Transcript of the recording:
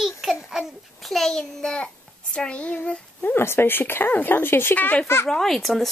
She can play in the stream. I suppose she can, can't she? She can go for rides on the